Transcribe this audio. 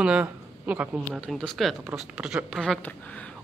Ну как умная, это не доска, это просто прожектор.